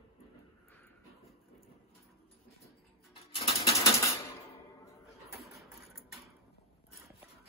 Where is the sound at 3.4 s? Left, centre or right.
Centre.